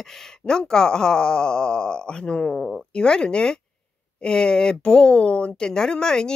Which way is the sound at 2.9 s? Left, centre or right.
Centre.